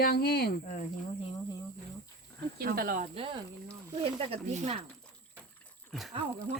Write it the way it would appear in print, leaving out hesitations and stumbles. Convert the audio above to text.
อย่างแห้ง เออหิวหิวหิวหิว มันกินตลอดเด้อกินน้อย คือเห็นแต่กระติกน้ำเอ้าก็หัว